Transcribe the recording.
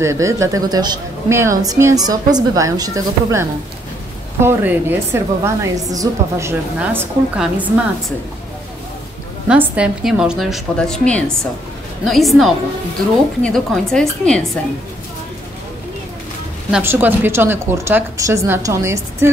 Ryby, dlatego też mieląc mięso pozbywają się tego problemu. Po rybie serwowana jest zupa warzywna z kulkami z macy. Następnie można już podać mięso. No i znowu, drób nie do końca jest mięsem. Na przykład pieczony kurczak przeznaczony jest tylko